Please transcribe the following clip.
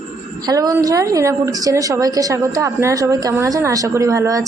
Hello বন্ধুরা, রিনা food কিচেনে সবাইকে স্বাগত। আপনারা সবাই কেমন আছেন? আশা করি ভালো আছেন।